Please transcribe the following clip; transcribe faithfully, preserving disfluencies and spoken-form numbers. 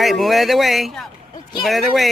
Right, move out of the way. Move out of the way.